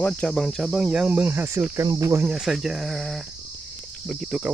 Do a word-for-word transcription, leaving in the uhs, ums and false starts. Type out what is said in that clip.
Cabang-cabang yang menghasilkan buahnya saja. Begitu kawan.